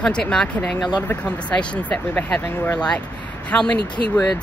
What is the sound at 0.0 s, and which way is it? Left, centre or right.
Speech, centre.